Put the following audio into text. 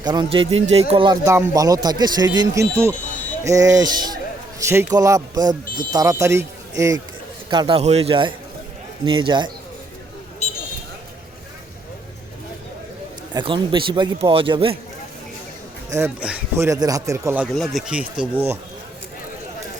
কারণ যেই দিন যেই কলার দাম ভালো থাকে সেই দিন কিন্তু সেই কলা তাড়াতাড়ি কাটা হয়ে যায়, নিয়ে যায়। এখন বেশিরভাগই পাওয়া যাবে ফৈরাদের হাতের কলাগুলো দেখি তবুও।